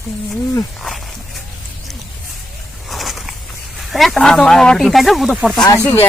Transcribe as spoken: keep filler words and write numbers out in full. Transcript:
એ તમારે તો ઓટી થાય છે, હું તો પડતો. આ શું?